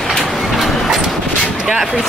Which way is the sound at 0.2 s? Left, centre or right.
Centre.